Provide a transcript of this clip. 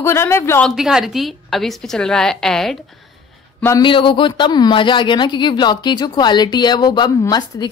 को ना मैं व्लॉग दिखा रही थी, अभी इस पे चल रहा है एड। मम्मी लोगों को इतना मजा आ गया ना, क्योंकि व्लॉग की जो क्वालिटी है वो अब मस्त दिख।